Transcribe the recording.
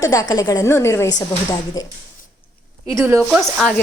ದಾಖಲೆಗಳನ್ನು ನಿರ್ವಹಿಸಬಹುದಾಗಿದೆ. ಇದು ಲೋಕೋಸ್.